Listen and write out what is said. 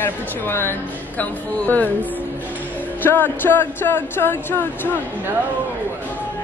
Gotta put you on Kung Fu. Chug, chug, chug, chug, chug, chug. No.